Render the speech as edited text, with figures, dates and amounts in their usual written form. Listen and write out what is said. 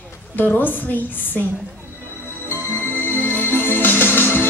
Дорослий син.